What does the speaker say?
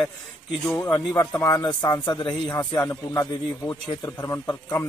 कि जो निवर्तमान सांसद रही यहाँ से अन्नपूर्णा देवी, वो क्षेत्र भ्रमण पर कम।